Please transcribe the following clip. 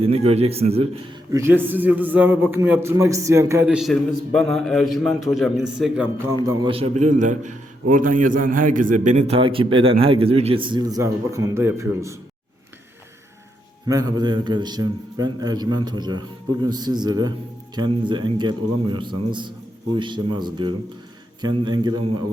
Göreceksinizdir. Ücretsiz yıldızname bakımı yaptırmak isteyen kardeşlerimiz bana Ercüment Hocam Instagram kanalından ulaşabilirler. Oradan yazan herkese, beni takip eden herkese ücretsiz yıldızname bakımını da yapıyoruz. Merhaba değerli kardeşlerim, ben Ercüment Hoca. Bugün sizlere kendinize engel olamıyorsanız bu işlemi hazırlıyorum. Kendine engel.